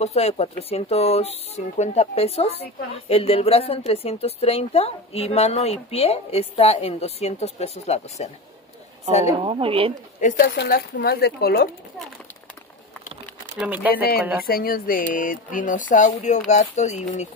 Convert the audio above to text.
Costo de 450 pesos, el del brazo en 330 y mano y pie está en 200 pesos la docena. ¿Sale? Oh, muy bien. Estas son las plumas de color. Plumitas de color. Diseños de dinosaurio, gato y unicornio.